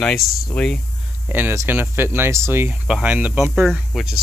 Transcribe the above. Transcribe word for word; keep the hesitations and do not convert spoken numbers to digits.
Nicely, and it's gonna fit nicely behind the bumper, which is